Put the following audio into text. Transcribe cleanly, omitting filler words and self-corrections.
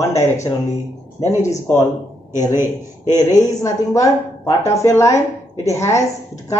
One direction only, then it is called a ray. A ray is nothing but part of a line. It